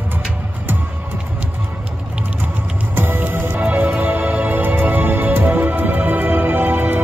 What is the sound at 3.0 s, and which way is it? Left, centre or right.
Music, right.